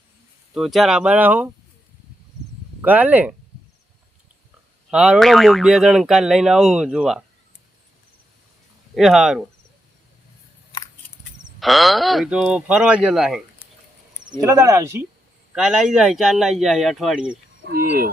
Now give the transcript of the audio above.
તો ચાર આબાના હો કાલે? હારું, હું બે જણ કાલ લઈને આવું જોવા. એ હારું, એ તો ફરવા ગયેલા હે. કેટલા દાડા આવશી? કાલ આવી જાય, ચાર ના આવી જાય અઠવાડિયે. એ.